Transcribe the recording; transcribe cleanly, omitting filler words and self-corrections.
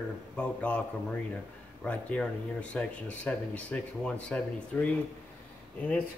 Boat dock or marina right there on the intersection of 76 and 173. And it's